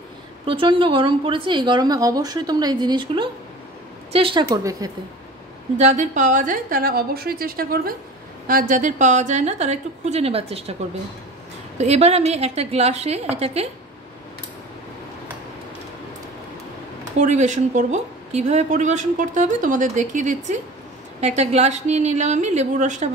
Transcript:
প্রচণ্ড গরম পড়েছে, এই গরমে অবশ্যই তোমরা এই জিনিসগুলো চেষ্টা করবে খেতে। যাদের পাওয়া যায় তারা অবশ্যই চেষ্টা করবে, আর যাদের পাওয়া যায় না তারা একটু খুঁজে নেবার চেষ্টা করবে। তো এবার আমি একটা গ্লাসে এটাকে পরিবেশন করব। কিভাবে পরিবেশন করতে হবে তোমাদের দেখিয়ে দিচ্ছি। একটা গ্লাস নিয়ে নিলাম আমি, লেবুর রসটা।